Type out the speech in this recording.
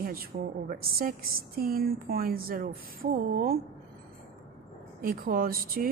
CH4 over 16.04 equals to